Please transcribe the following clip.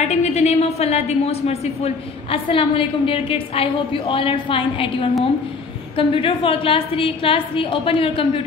Starting with the name of Allah, the most merciful. Assalamu alaikum dear kids. I hope you all are fine at your home. Computer for class 3. Class 3, open your computer.